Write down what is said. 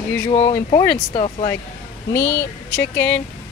Usual important stuff like meat, chicken.